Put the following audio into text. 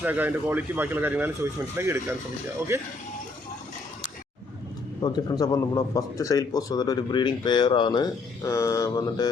അതിന്റെ ക്വാളിറ്റി, ബാക്കിയുള്ള കാര്യങ്ങളെല്ലാം ചോദിച്ച് മനസ്സിലാക്കി എടുക്കാൻ ശ്രമിക്കുക. ഓക്കെ ഫ്രണ്ട്സ്, അപ്പോൾ നമ്മുടെ first sale post വന്നിട്ട് ഒരു ബ്രീഡിംഗ് പെയറാണ്. വന്നിട്ട്.